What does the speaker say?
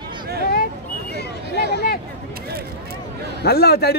நல்லா வச்சு அடி.